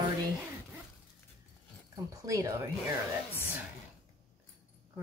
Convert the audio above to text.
Already complete over here. That's